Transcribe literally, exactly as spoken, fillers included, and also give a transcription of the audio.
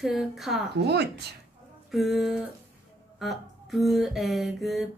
Car. Good. V, 아, V egg.